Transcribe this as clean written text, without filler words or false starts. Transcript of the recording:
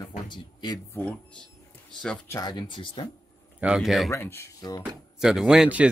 48 volt self-charging system. Okay. You need a wrench. So the winch is.